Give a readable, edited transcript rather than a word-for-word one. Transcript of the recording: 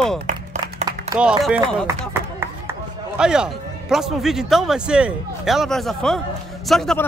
Top, hein, rapaziada? Aí, ó. Próximo vídeo, então, vai ser ela versus a fã. Será que dá pra